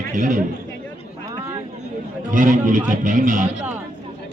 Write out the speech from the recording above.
खेळाडू खारंबोलीच्या प्रांगणात.